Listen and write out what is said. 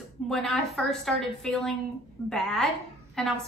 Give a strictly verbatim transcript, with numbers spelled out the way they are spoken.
When I first started feeling bad and I was